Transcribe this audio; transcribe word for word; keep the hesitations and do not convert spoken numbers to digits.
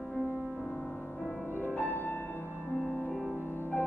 (no speech)